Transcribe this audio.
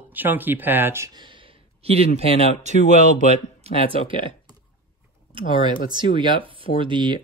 Chunky patch. He didn't pan out too well, but that's okay. All right, let's see what we got for the